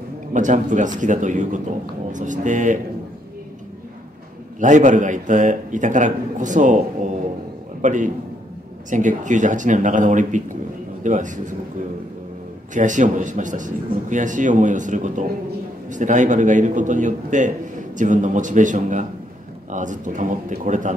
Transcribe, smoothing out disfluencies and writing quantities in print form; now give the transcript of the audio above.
ジャンプが好きだということ、そしてライバルがいたからこそ、やっぱり1998年の長野オリンピックではすごく悔しい思いをしましたし、この悔しい思いをすること、そしてライバルがいることによって自分のモチベーションがずっと保ってこれた。